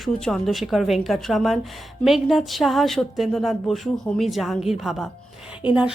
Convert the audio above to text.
চন্দ্রশেখর ভেঙ্কটরামন, মেঘনাদ সাহা, সত্যেন্দ্রনাথ বসু, হোমি জাহাঙ্গীর ভাবা। এনার।